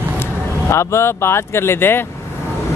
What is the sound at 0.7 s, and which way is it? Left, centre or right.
Speech, left.